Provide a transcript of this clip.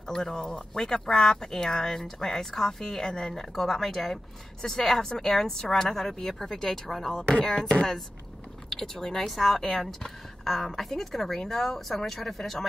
A little wake up wrap and my iced coffee, and then go about my day. So today I have some errands to run. I thought it'd be a perfect day to run all of my errands because it's really nice out, and I think it's gonna rain though, so I'm gonna try to finish all my